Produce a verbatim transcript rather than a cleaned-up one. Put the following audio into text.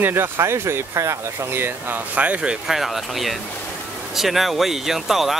听这海水拍打的声音啊，海水拍打的声音。现在我已经到达。